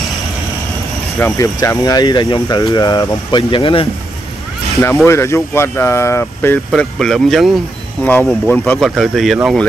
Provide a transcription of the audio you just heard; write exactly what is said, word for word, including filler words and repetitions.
សកម្មភាពប្រចាំថ្ងៃដែលខ្ញុំត្រូវបំពេញអញ្ចឹងណាណាមួយរយុគាត់ពេលព្រឹកព្រលឹមអញ្ចឹងម៉ោងប្រាំបួនព្រឹកគាត់ត្រូវទៅរៀនអង់គ្លេស។